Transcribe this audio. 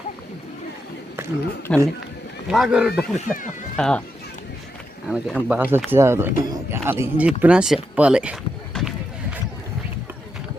అన్నీ మనకేం భాష వచ్చి రాదు, వాళ్ళు ఏం చెప్పినా చెప్పాలి.